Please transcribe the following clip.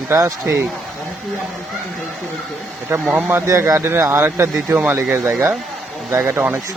Fantastic. এটা মোহাম্মদিয়া গার্ডেনের আর একটা দ্বিতীয় মালিকের জায়গা। জায়গাটা অনেক।